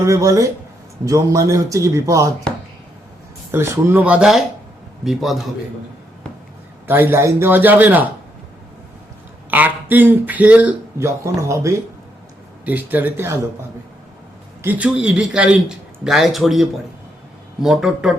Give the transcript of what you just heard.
বলে জম মানে হচ্ছে কি বিপদ, তাহলে শূন্য বাধায় বিপদ হবে, তাই লাইন দেওয়া যাবে না। আর্থিং ফেল যখন হবে টেস্টারেতে আলো পাবে। কিছু ইডি কারেন্ট গায়ে ছড়িয়ে পড়ে, মোটর।